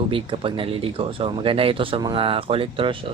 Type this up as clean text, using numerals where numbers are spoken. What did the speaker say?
Tubig kapag naliligo. So maganda ito sa mga collectors.